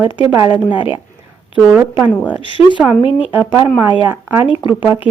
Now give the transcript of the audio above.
सामर्थ्य बाळगणाऱ्या चोळप्पांवर श्री स्वामींनी अपार माया आणि कृपा केली.